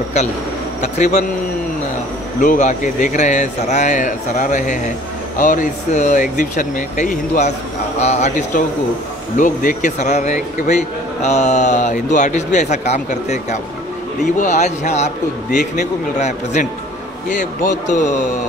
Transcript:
कल तकरीबन लोग आके देख रहे हैं, सराह रहे हैं और इस एग्जीबिशन में कई हिंदू आर्टिस्टों को लोग देख के सराह रहे हैं कि भाई हिंदू आर्टिस्ट भी ऐसा काम करते हैं क्या। वो आज यहाँ आपको देखने को मिल रहा है प्रेजेंट, ये बहुत।